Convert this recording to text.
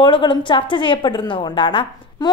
ട്രോളുകളും ചർച്ച ചെയ്യപ്പെടുന്നതുകൊണ്ടാണ്.